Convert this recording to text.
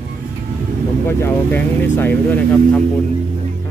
ผมก็จะเอาแบงค์นี่ใส่ไปด้วยนะครับทำบุญ